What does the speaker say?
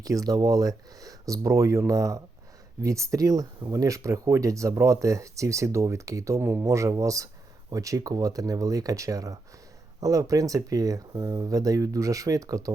Які здавали зброю на відстріл, вони ж приходять забрати ці всі довідки, і тому може вас очікувати невелика черга. Але в принципі видають дуже швидко.